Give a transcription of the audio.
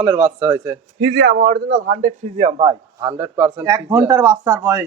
বাচ্চা হয়েছে? Friesian, original 100 Friesian ভাই। 100%। 1 ঘন্টার বাচ্চার বয়স।